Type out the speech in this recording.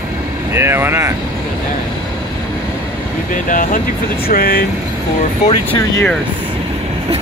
Yeah, why not? We've been hunting for the train for 42 years.